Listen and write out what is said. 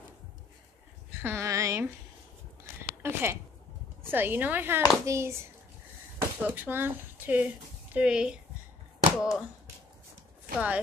Hi. Okay, so you know I have these books, 1, 2, 3, 4, 5.